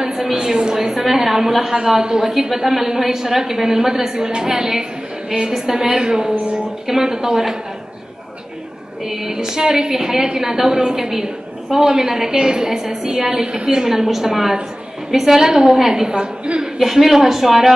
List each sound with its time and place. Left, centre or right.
0.0 s a woman's voice: centre
9.0 s a woman's voice: centre
16.7 s a woman's voice: centre